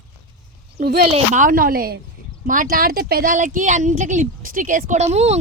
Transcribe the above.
నువ్వేలే బాగున్నావులే. మాట్లాడితే పెదాలకి అన్నింటికి లిప్స్టిక్ వేసుకోవడము.